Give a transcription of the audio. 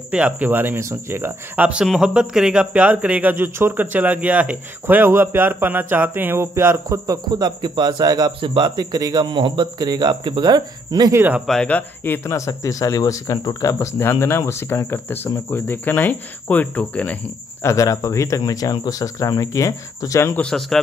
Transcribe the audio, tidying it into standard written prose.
आपके बारे में सोचेगा, आपसे मोहब्बत करेगा, प्यार करेगा। जो छोड़कर चला गया है, खोया हुआ प्यार पाना चाहते हैं, वो प्यार खुद पर खुद आपके पास आएगा, आपसे बातें करेगा, मोहब्बत करेगा, आपके बगैर नहीं रह पाएगा। ये इतना शक्तिशाली वशीकरण टोटका, बस ध्यान देना है, वशीकरण करते समय कोई देखे नहीं, कोई टोके नहीं। अगर आप अभी तक मेरे चैनल को सब्सक्राइब नहीं किए हैं तो चैनल को सब्सक्राइब।